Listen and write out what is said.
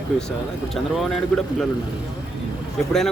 ఎక్కువ ఇస్తారు కదా. ఇప్పుడు చంద్రబాబు నాయుడు కూడా పిల్లలు ఉన్నారు. ఎప్పుడైనా.